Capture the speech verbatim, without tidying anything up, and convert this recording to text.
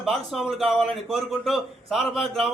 భాగస్వాములు కావాలని కోరుకుంటూ సారపాక గ్రామ.